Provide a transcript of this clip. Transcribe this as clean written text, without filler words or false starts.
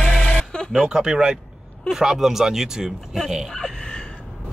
No copyright problems on YouTube.